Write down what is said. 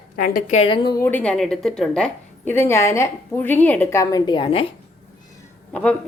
രണ്ട് കിഴങ്ങ് കൂടി ഞാൻ എടുത്തിട്ടുണ്ട്. ഇത് ഞാൻ പുഴുങ്ങിയെടുക്കാൻ വേണ്ടിയാണ്. അപ്പം.